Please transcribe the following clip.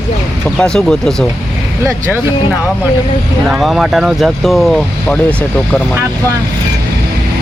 પપ્પા, શું ગોતો છો? એટલે જગ નાવા માટે. નાવા માટેનો જગ તો પડ્યો છે ટોકરમાં.